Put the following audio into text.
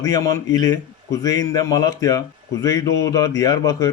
Adıyaman ili, kuzeyinde Malatya, kuzeydoğuda Diyarbakır,